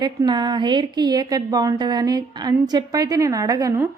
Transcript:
నా హెయిర్కి ఏ కట్ బాగుంటుంది అని చెప్పి అయితే నేను అడగను.